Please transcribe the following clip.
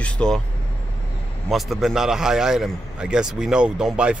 Store. Must have been not a high item. I guess we know, don't buy.